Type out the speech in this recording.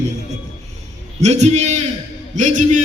Lakshmi Lakshmi.